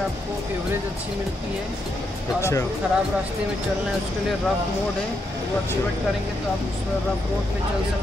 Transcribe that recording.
आपको एवरेज अच्छी मिलती है। और आपको ख़राब रास्ते में चलना है उसके लिए रफ मोड है, वो एक्टिवेट करेंगे तो आप उस रफ रोड पे चल सकते।